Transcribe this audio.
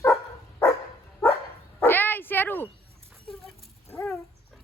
A Sheru.